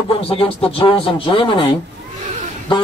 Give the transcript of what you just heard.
Pogroms against the Jews in Germany, the